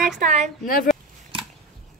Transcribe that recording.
Next time. Never.